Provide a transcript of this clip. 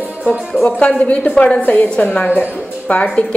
உக்காந்து வீட்டு பாடம் செய்ய சொன்னாங்க. பாட்டிக்கு.